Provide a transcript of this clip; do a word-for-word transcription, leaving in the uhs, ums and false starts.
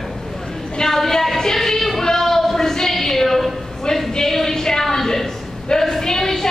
Now, the activity will present you with daily challenges. Those daily